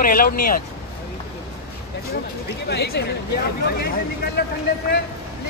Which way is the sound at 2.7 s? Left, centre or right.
Left.